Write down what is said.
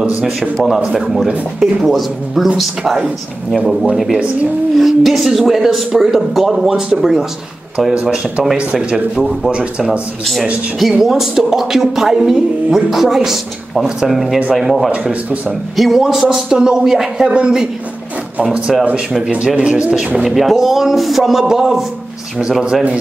Wzniósł się ponad te chmury. It was blue skies. Niebo było niebieskie. This is where the Spirit of God wants to bring us. To jest właśnie to miejsce, gdzie Duch Boży chce nas wznieść. He wants to occupy me with Christ. On chce mnie zajmować Chrystusem. He wants us to know we are heavenly, On chce, abyśmy wiedzieli, że jesteśmy niebiańscy. Born from above. Jesteśmy zrodzeni.